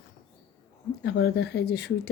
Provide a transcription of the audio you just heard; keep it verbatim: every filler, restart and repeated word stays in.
আবারও দেখাই যে সুইটা।